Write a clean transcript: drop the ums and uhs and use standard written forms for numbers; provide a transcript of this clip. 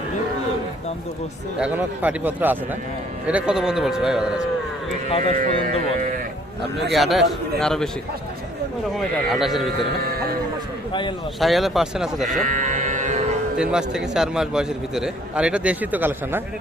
দাম তো করছে। এখনো পাটিপত্র আছে না? এটা কত পর্যন্ত বলছে ভাই বাজার আছে? 27 পর্যন্ত বলে। আপনি কি 28 না আরো বেশি? ওইরকম এটা। 28-এর ভিতরে না? সাইয়ালের পার্সেন্ট আছে দর্শক, 3 মাস থেকে 4 মাস বয়সের ভিতরে। আর এটা দেশি তো কালেকশন না?